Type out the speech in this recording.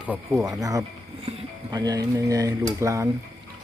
ครอบครัวนะครับ พ่อใหญ่แม่ใหญ่ลูกหลาน